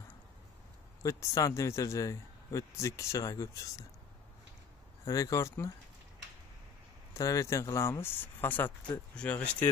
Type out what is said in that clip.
30 santimetr joyga 32 chiqadi ko'p chiqsa. Rekordmi? Travertin qilamiz. Fasadni o'sha g'isht.